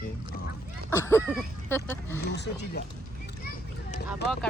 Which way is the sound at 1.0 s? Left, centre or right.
Centre.